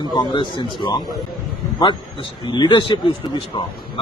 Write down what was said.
In Congress since long, but the leadership used to be strong.